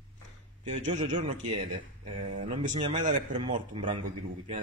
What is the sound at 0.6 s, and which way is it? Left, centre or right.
Speech, centre.